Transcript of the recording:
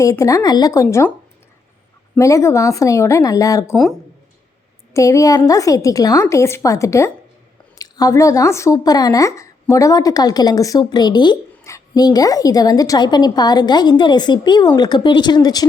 சேர்த்துனா நல்லா கொஞ்சம் மிளகு வாசனையோடு நல்லாயிருக்கும். தேவையாக இருந்தால் சேர்த்திக்கலாம், டேஸ்ட் பார்த்துட்டு. அவ்வளோதான், சூப்பரான முடவாட்டுக்கால் கிழங்கு சூப் ரெடி. நீங்கள் இதை வந்து ட்ரை பண்ணி பாருங்கள். இந்த ரெசிபி உங்களுக்கு பிடிச்சிருந்துச்சுன்னா.